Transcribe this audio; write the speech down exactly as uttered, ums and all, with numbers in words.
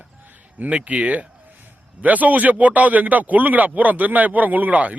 இன்னைக்கு விஷ ஊசியை போட்டாவது எங்கிட்ட கொல்லுங்கடா, பூரா திருநாய் பூரா கொல்லுங்கடா.